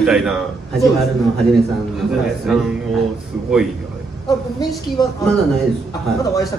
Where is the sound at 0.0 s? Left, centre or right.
Centre.